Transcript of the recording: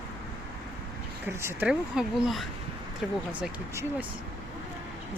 Коротше, тривога була, тривога закінчилась.